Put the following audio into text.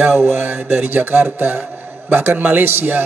Jawa, dari Jakarta, bahkan Malaysia.